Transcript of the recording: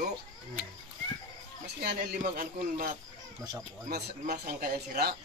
Maski ngani ang limang an kun masangkay ang sira.